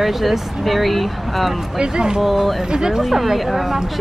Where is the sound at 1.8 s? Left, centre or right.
Right.